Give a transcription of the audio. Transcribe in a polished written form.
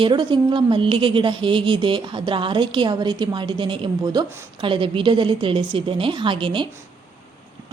2 ತಿಂಗಳ ಮಲ್ಲಿಗೆ ಗಿಡ ಹೇಗಿದೆ, ಅದರ ಆರೈಕೆ ಯಾವ ರೀತಿ ಮಾಡಿದ್ದೇನೆ ಎಂಬುದು ಕಳೆದ ವಿಡಿಯೋದಲ್ಲಿ ತಿಳಿಸಿದ್ದೇನೆ. ಹಾಗೆಯೇ.